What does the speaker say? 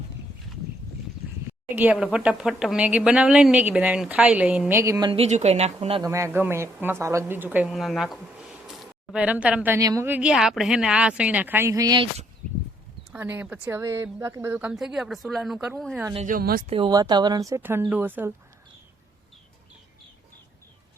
Maggi આપણે ફટાફટ Maggi બનાવી લઈને, મેગી બનાવીને ખાઈ લઈને. મેગી મને બીજું કંઈ નાખવું ના ગમે, આ ગમે એક મસાલો જ, બીજું કંઈ હું ના નાખું. ભાઈ રમતા રમતા અહીંયા મૂકી ગયા. આપણે હેને આ સૈણા ખાઈ અહીંયા જ. અને પછી હવે બાકી બધું કામ થઈ ગયું, આપણે સુલાનું કરવું છે. અને જો મસ્ત એવું વાતાવરણ છે, ઠંડુ અસલ.